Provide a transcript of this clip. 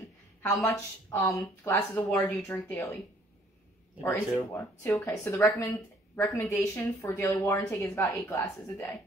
How much glasses of water do you drink daily? Or intake Maybe two. Water? Two, okay. So the recommendation for daily water intake is about 8 glasses a day.